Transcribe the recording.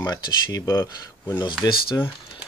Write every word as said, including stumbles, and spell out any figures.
My Toshiba Windows Vista.